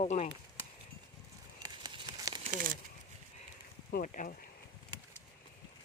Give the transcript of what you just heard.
กใหม่ โอ้ หวดเอา